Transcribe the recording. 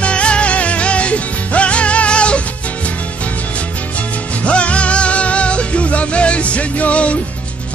Ayúdame, Señor.